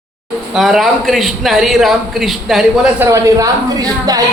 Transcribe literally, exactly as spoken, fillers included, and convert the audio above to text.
रामकृष्ण हरी, रामकृष्ण हरी. बोला सर्वांनी, रामकृष्ण हरी.